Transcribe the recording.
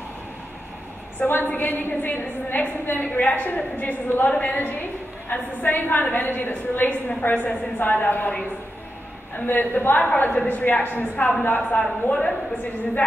So once again, you can see that this is an exothermic reaction that produces a lot of energy, and it's the same kind of energy that's released in the process inside our bodies. And the byproduct of this reaction is carbon dioxide and water, which is exactly